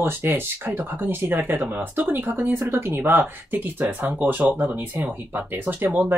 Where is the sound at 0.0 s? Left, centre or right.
Right.